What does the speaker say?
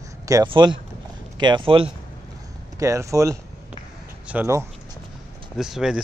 Careful, careful, careful. चलो, this way.